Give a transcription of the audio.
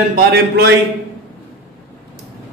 Per employee.